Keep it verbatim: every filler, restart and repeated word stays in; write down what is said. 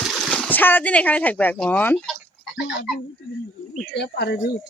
সারাদিন এখানে থাকবে এখন। উঠে পারে।